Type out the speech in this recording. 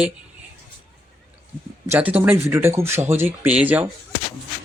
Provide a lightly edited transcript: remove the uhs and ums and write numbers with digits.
যাতে তোমরা এই ভিডিওটা খুব সহজেই পেয়ে যাও।